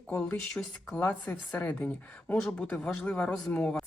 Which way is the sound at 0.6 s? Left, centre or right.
Left.